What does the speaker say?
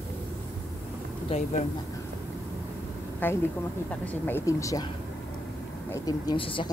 Driver nga. Kaya hindi ko makita kasi maitim siya. Maitim yung sasakyan.